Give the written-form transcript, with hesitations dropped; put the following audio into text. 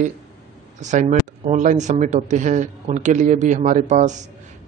Assignment online submit होते हैं उनके लिए भी हमारे पास।